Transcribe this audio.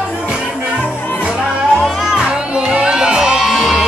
You leave me, well, I'm going to love you.